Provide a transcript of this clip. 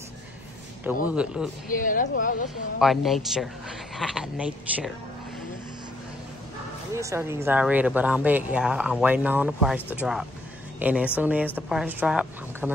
The wood look. Yeah, that's what I was going. Or nature. Nature. I did show these already, but I'm back, y'all. I'm waiting on the price to drop. And as soon as the price drop, I'm coming.